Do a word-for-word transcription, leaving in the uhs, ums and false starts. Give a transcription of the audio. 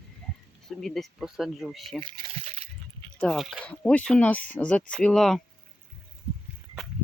Собі десь посаджу ще. Так, ось у нас зацвіла.